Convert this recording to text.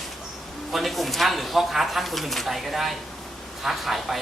คนในกลุ่มท่านหรือพ่อค้าท่านคนหนึ่งคนใดก็ได้ ค้าขายไป